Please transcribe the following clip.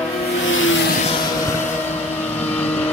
(no speech)